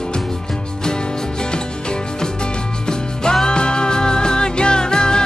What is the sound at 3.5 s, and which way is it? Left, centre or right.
Music, left.